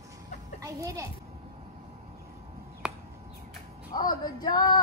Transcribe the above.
I hit it. Oh, good job.